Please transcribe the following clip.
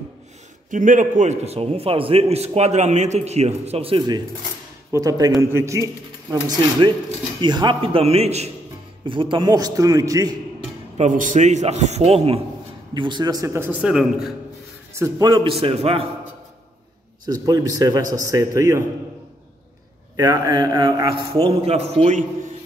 Primeira coisa, pessoal, vamos fazer o esquadramento aqui, ó, só pra vocês verem. Vou estar pegando aqui para vocês verem e rapidamente eu vou estar mostrando aqui para vocês a forma de vocês acertar essa cerâmica. Vocês podem observar essa seta aí, ó. É a forma que ela foi.